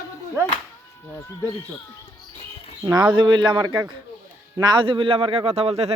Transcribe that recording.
নাউজুবিল্লাহ মার্কা, নাউজুবিল্লাহ মার্কা কথা বলতেছে।